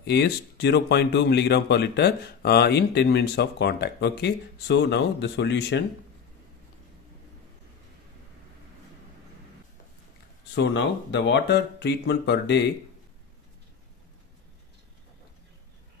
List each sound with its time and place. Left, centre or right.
0.0 s speech: left
10.5 s speech: left